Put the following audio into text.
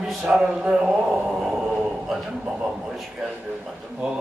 Bir sarıldı. Oo, Kasım babam hoş geldin. Kasım.